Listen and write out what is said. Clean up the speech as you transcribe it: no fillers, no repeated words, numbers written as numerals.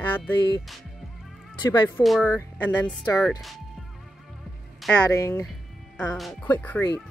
Add the 2x4 and then start adding Quikrete.